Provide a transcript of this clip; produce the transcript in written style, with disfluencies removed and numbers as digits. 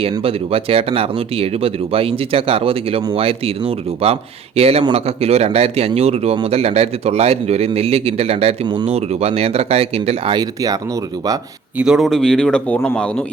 80 രൂപ, ചേട്ടൻ 670 രൂപ, ഇഞ്ചിച്ചാക്ക് 60 കിലോ 3200 രൂപ, ഏലം ഉണക്ക കിലോ 2500 രൂപ മുതൽ 2900 രൂപ വരെ, നെല്ല് കിൻഡൽ 2300 രൂപ, നേന്ത്രക്കായ കിൻഡൽ 1600 രൂപ. ഇതോടുകൂടി വീഡിയോ ഇവിടെ പൂർണ്ണമാകുന്നു.